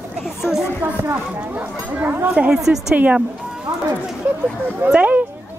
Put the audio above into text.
Jesús. Say Jesús te amo. Say.